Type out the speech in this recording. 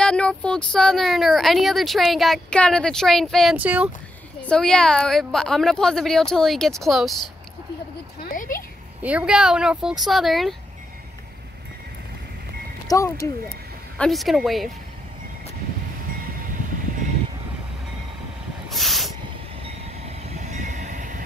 Norfolk Southern or any other train, got kind of the train fan too. So yeah, I'm gonna pause the video till he gets close. Hope you have a good time, baby. Here we go, Norfolk Southern. Don't do that. I'm just gonna wave.